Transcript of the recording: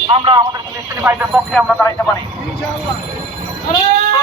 আমরা আমাদের ফিলিস্তিনি ভাইদের পক্ষে আমরা দাঁড়াইতে পারি।